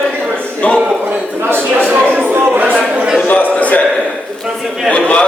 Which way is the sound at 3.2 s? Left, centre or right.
Left.